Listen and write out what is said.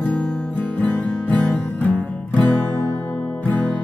(no speech)